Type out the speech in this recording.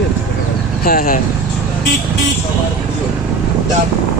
হ্যাঁ হ্যাঁ।